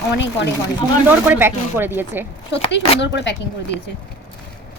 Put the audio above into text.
অনেক অনেক অনেক। সুন্দর করে প্যাকিং করে দিয়েছে। সত্যিই সুন্দর করে প্যাকিং করে দিয়েছে।